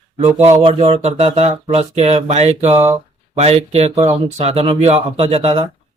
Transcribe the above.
લોકો અવર જવર કરતા હતા, પ્લસ કે બાઇક કે કોઈ અમુક સાધનો બી આવતા જતા હતા.